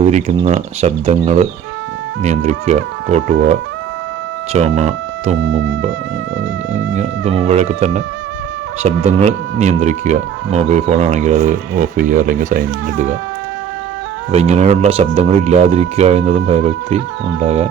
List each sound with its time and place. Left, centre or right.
0.0 s speech: right
6.9 s speech: right
14.3 s speech: right